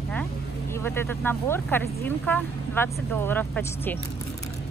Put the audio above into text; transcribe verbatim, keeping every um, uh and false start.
Да? И вот этот набор, корзинка, двадцать долларов почти.